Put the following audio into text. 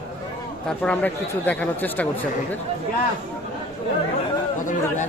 তারপর আমরা কিছু দেখানোর চেষ্টা করছি আপনাদের।